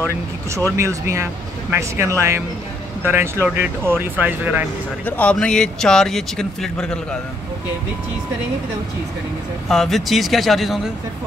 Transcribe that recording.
और इनकी कुछ और मील्स भी हैं, Mexican lime, the ranch loaded और ये फ्राइज़ वगैरह इनकी सारी। इधर आपने ये 4 ये chicken fillet burger लगा दें। ओके, विद चीज़ करेंगे, विदाउट चीज़ करेंगे सर? विद चीज़ क्या चार्जेस होंगे? सर?